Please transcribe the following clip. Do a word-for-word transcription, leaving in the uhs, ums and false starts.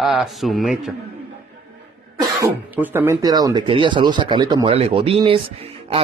A su mecha. Justamente era donde quería. Saludos a Carlito Morales Godínez, a